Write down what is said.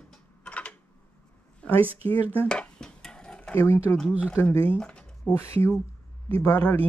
À esquerda, eu introduzo também o fio de barra linha.